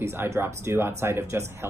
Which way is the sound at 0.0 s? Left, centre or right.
Right.